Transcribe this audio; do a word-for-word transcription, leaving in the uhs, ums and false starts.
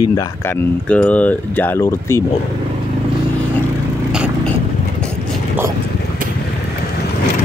Pindahkan ke jalur timur.